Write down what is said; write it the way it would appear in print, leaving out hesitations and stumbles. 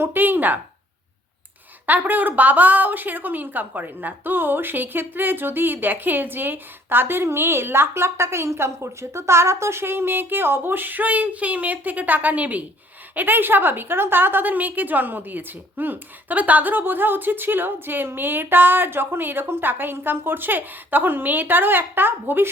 মোটেই না। তারপরে ওর বাবাও সেরকম ইনকাম করেন না। তো সেই ক্ষেত্রে যদি দেখে যে তাদের মেয়ে লাখ লাখ টাকা ইনকাম করছে, তো তারা তো সেই মেয়েকে অবশ্যই সেই মেয়ের থেকে টাকা নেবেই, এটাই স্বাভাবিক, কারণ তারা তাদের মেয়েকে জন্ম দিয়েছে। তবে তাদেরও বোঝা উচিত ছিল যে মেয়েটা যখন এরকম টাকা ইনকাম করছে, তখন মেয়েটারও একটা ভবিষ্যৎ।